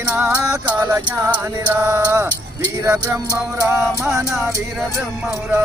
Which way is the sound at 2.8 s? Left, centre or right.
Right.